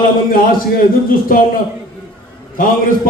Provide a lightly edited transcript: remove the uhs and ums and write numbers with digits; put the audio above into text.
మంది ఆశగా ఎదురు చూస్తూ ఉన్నారు. కాంగ్రెస్.